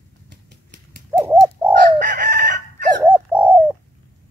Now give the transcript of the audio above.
(no speech)